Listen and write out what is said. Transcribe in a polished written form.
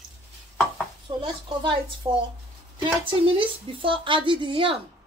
So let's cover it for 30 minutes before adding the yam.